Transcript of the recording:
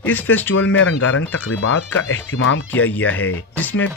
इस फेस्टिवल में रंगारंग तकरीबात का एहतमाम किया गया है, जिसमें।